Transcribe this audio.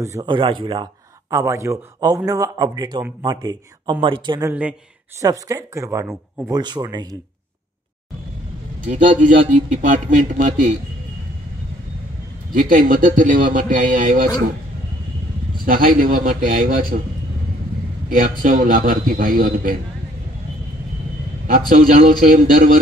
રાજુલા. આવા જ અવનવા અપડેટો માટે અમારી ચેનલને સબસ્ક્રાઈબ કરવાનું ભૂલશો નહીં. જુદા જુદા ડિપાર્ટમેન્ટમાંથી જે કંઈ મદદ લેવા માટે અહીંયા આવ્યા છો, સહાય લેવા માટે આવ્યા છો, એ આપ સૌ લાભાર્થી ભાઈઓ અને બહેનો, આપ સૌ જાણો છો એમ દર વર્ષ.